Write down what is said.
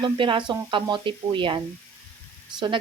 Pirasong kamote po yan. So,